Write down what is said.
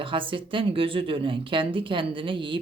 Hasetten gözü dönen, kendi kendine yiyip.